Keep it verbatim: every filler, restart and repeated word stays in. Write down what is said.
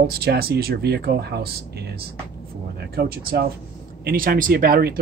Chassis is your vehicle, house is for the coach itself. Anytime you see a battery at